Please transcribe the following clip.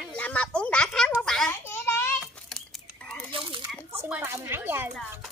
Là mập uống đã khát quá bạn. Xin vào nãy giờ.